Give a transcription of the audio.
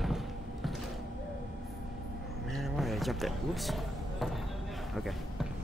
Man, why did I jump that? Whoops. Okay.